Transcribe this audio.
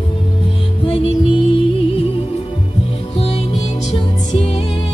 怀念你，怀念从前。